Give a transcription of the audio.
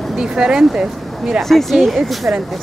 Diferentes. Mira, aquí es diferente.